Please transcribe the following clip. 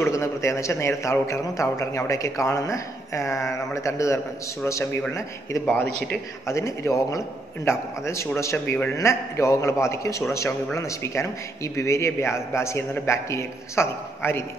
കൊടുക്കുന്ന പ്രത്യേകത എന്ന് വെച്ചാൽ നേരെ താഴോട്ടിറങ്ങും. താഴോട്ടിറങ്ങി അവിടെയൊക്കെ കാണുന്ന നമ്മുടെ തണ്ട് തീർന്ന സ്യൂഡോസ്റ്റം വീവലിനെ ഇത് ബാധിച്ചിട്ട് അതിന് രോഗങ്ങൾ ഉണ്ടാക്കും. അതായത് സ്യൂഡോസ്റ്റം വീവലിനെ രോഗങ്ങൾ ബാധിക്കും. സ്യൂഡോസ്റ്റം വീവലിനെ നശിപ്പിക്കാനും ഈ ബിവേരിയ ബാസിയ എന്നുള്ള ബാക്ടീരിയക്ക് സാധിക്കും ആ രീതിയിൽ.